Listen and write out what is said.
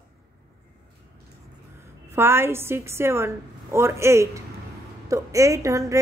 5, 6, 7 और 8, तो 800।